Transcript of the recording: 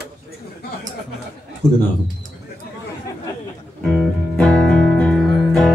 Goedenavond.